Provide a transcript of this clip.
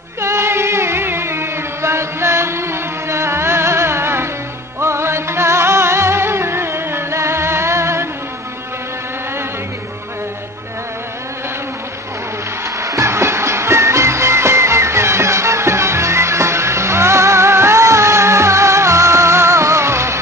كيف تنسى وتعلم كيف تمحو.